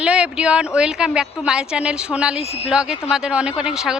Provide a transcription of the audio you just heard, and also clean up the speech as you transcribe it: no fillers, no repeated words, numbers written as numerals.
Hello everyone, welcome back to my channel Sonali's ব্লগে তোমাদের অনেক অনেক স্বাগত।